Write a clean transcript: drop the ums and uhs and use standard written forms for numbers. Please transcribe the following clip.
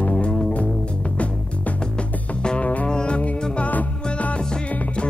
Looking about without seeing.